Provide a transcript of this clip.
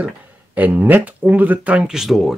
En net onder de tandjes door.